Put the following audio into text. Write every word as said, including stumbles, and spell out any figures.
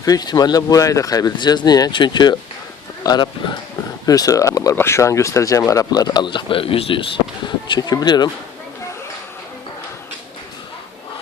Büyük ihtimalle burayı da kaybedeceğiz. Niye? Çünkü Arap bir sürü Arap var. Bak şu an göstereceğim Araplar alacak böyle yüzde yüz. Çünkü biliyorum.